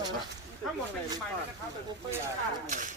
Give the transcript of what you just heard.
ทั้งหมดเป็นใหม่เลยนะครับ